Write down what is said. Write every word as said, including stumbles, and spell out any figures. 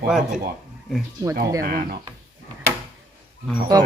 ว่า เขาก็บอก งวดที่แล้ว เก้าหาเนาะ หาเก้า